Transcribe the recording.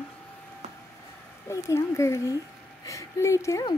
Lay down, girlie. Lay down.